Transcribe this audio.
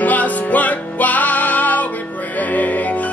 Must work while we pray.